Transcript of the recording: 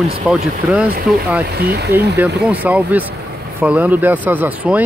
Municipal de Trânsito aqui em Bento Gonçalves, falando dessas ações.